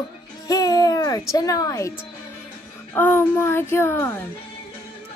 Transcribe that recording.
Here tonight. Oh my god.